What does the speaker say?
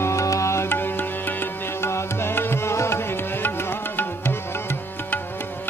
लागण देवा लय नाही लय नाही.